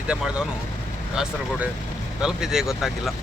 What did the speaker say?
ನಿದ್ದೆ ಮಾಡಿದವನು ಕಾಸರಗೋಡು ತಲುಪಿದೆ ಗೊತ್ತಾಗಿಲ್ಲ.